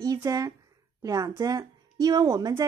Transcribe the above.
一针、两针，因为我们在。